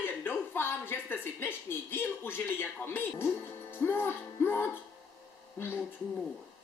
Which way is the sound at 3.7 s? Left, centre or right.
Left.